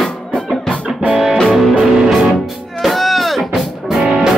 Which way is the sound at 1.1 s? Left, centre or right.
Centre.